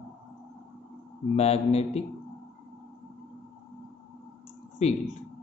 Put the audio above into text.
Magnetic field.